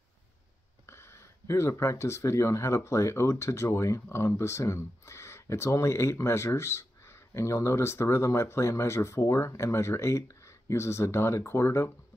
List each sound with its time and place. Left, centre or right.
0.8 s speech: left